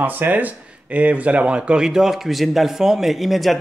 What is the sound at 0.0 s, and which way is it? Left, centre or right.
Speech, right.